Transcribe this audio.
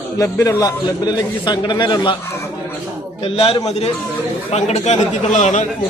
ക്ലബിലല്ലെങ്കിൽ ഈ സംഘടനയിലുള്ള എല്ലാവരും അതിൽ പങ്കെടുക്കാൻ എത്തിയിട്ടുള്ളതാണ്.